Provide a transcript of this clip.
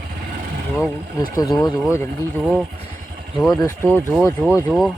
જુઓ દોસ્તો, જુઓ જુઓ, જલ્દી જુઓ જુઓ દોસ્તો, જુઓ જુઓ જુઓ.